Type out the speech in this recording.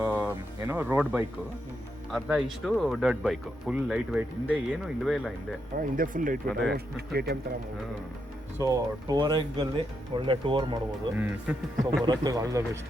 ಏನೋ road bike, ಅರ್ಧ ಇಷ್ಟು dirt bike. Full light weight, ಹಿಂದೆ ಏನು ಇಲ್ವೇ ಇಲ್ಲ ಹಿಂದೆ. ಹಿಂದೆ full light. ಅದೇ. KTM ಥರ. ಸೊ ಟೂರೆಗಲ್ಲಿ ಒಳ್ಳೆ ಟೂರ್ ಮಾಡ್ಬೋದು. ಸೊ ಬರೋಕ್ಕೆ all the best.